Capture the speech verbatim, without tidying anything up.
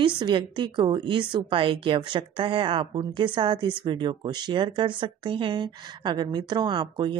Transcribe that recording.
इस व्यक्ति को इस उपाय की आवश्यकता है, आप उनके साथ इस वीडियो को शेयर कर सकते हैं। अगर मित्रों आपको यह।